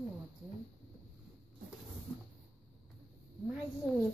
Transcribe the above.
Моими.